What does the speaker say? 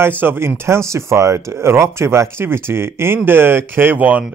Nights of intensified eruptive activity in the K1